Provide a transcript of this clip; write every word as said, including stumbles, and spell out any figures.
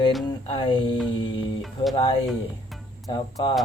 เป็นไอ เพอไร แล้วก็